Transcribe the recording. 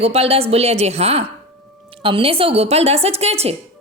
ગોપાલદાસ બોલ્યા જે હા, અમને સૌ ગોપાલદાસ જ કહે છે.